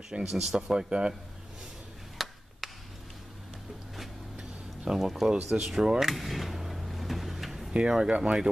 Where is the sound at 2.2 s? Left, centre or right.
Centre.